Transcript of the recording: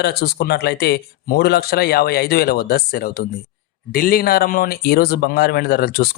చూసుకున్నట్లయితే 3,55,000 వద్ద సేల్ అవుతుంది. ఢిల్లీ నగరంలోని ఈరోజు బంగారు వెండి ధరలు చూసుకున్నట్లయితే.